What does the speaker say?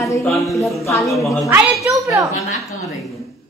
इधर थाली में। आइए चुप रहो। बना कहाँ रही है?